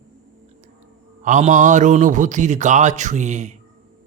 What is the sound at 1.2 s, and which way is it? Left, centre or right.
Speech, right.